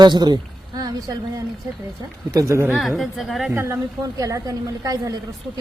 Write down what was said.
छत्रे. हा, विशाल भैयानी छत्रेचं. हे त्यांचं घर आहे का? त्यांचं घर आहे. त्यांना मी फोन केला, त्यांनी म्हणजे काय झालं तर स्कूटी.